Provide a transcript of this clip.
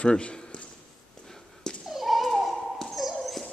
First.